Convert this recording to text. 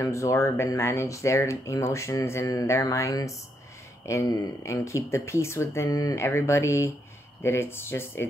Absorb and manage their emotions and their minds and keep the peace within everybody, that it's just,